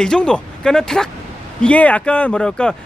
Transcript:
이 정도. 그러니까는 타닥. 이게 약간 뭐랄까.